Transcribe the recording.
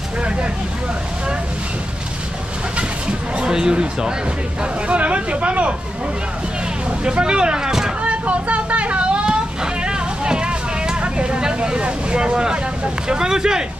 这又绿手。过来，我石板无？石板几个人啊？口罩戴好哦。给了，我给了，给了。石板过去。